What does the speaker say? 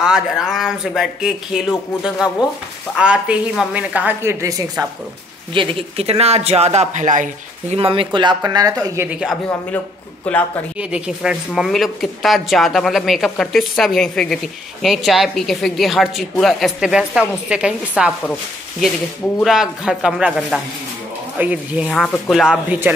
आज आराम से बैठ के खेलो कूदूंगा वो। तो आते ही मम्मी ने कहा कि ये ड्रेसिंग साफ करो। ये देखिए कितना ज़्यादा फैला है, क्योंकि मम्मी गुलाब करना रहता है। और ये देखिए अभी मम्मी लोग गुलाब कर, ये देखिए फ्रेंड्स मम्मी लोग कितना ज़्यादा मतलब मेकअप करते सब यहीं फेंक देती, यहीं चाय पी के फेंक दी, हर चीज़ पूरा अस्त व्यस्त था। मुझसे कहीं कि साफ़ करो। ये देखिए पूरा घर कमरा गंदा है। और ये देखिए यहाँ पे गुलाब भी चल।